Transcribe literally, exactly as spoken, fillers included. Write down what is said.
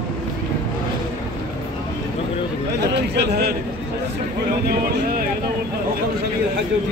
قالها لي.